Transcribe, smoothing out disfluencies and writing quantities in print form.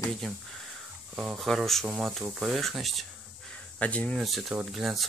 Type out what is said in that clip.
Видим хорошую матовую поверхность. Один минус — это вот глянцевый.